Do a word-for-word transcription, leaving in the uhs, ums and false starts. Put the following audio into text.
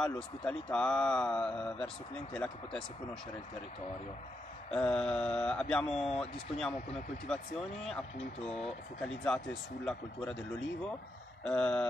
L'ospitalità eh, verso clientela che potesse conoscere il territorio. Eh, abbiamo, disponiamo come coltivazioni appunto focalizzate sulla coltura dell'olivo, eh,